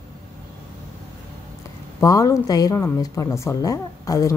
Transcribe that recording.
பாலும் தயிரும் நம்ம மிக்ஸ் பண்ண சொல்ல அது.